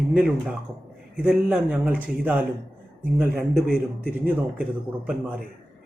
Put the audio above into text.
മിന്നലുണ്ടാക്കും. ഇതെല്ലാം ഞങ്ങൾ ചെയ്താലും നിങ്ങൾ രണ്ടുപേരും തിരിഞ്ഞു നോക്കരുത് കുറുപ്പന്മാരെ.